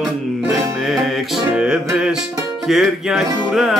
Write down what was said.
Μενεξέδες, χέρια κι.